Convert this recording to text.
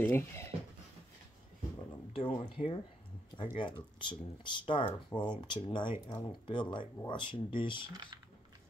See what I'm doing here? I got some styrofoam tonight. I don't feel like washing dishes.